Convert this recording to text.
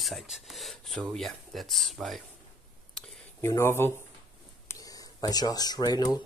Site. So yeah, that's my new novel by Josh Raynell.